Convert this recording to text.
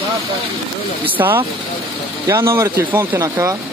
27. Я номери телефон тен, ака.